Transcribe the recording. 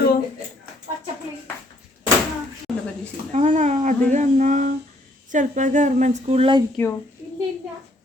ആണോ? അത് എന്നാ ചെലപ്പോ ഗവൺമെന്റ് സ്കൂളിലായിരിക്കോ? ഇല്ല.